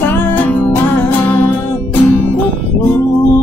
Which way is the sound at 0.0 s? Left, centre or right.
Left.